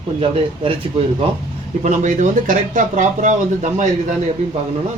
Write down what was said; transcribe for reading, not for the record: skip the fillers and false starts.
கொஞ்சம் அப்படியே விரைச்சி போயிருக்கோம். இப்போ நம்ம இது வந்து கரெக்டாக ப்ராப்பராக வந்து தம்மா இருக்குதான்னு எப்படின்னு பார்க்கணுன்னா,